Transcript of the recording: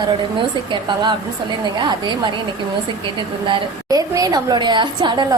சாரோட மியூசிக் கேட்பாங்க அப்படின்னு சொல்லியிருந்தீங்க. அதே மாதிரி இன்னைக்கு மியூசிக் கேட்டுட்டு இருந்தாரு. ஏற்கனவே நம்மளுடைய சேனல்ல.